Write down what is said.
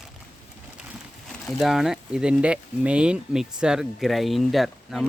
ഇതാണ് ഇതിന്റെ main mixer grinder.